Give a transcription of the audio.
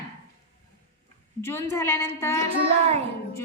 जून झाल्यानंतर जुलै.